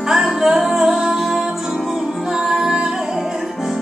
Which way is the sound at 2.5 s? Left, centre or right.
Centre.